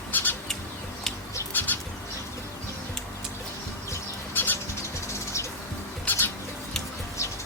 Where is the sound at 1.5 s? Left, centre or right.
Left.